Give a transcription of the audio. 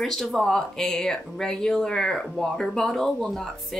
First of all, a regular water bottle will not fit.